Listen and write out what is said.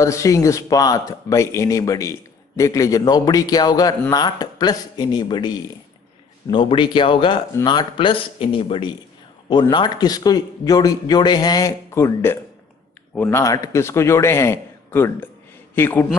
Pursuing his path by anybody. देख लीजिए, nobody क्या होगा? Not plus anybody. Nobody क्या होगा? Not plus anybody. वो नॉट किसको जोड़े हैं? Could. वो नॉट किसको जोड़े हैं? Could. He could.